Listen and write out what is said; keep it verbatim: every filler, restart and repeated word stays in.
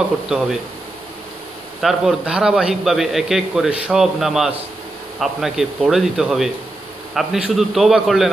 করতে হবে। তারপর ধারাবাহিকভাবে এক এক করে সব নামাজ আপনাকে পড়ে দিতে হবে। আপনি শুধু তওবা করলেন।